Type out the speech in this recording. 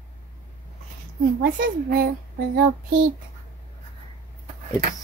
What's his little peak? It's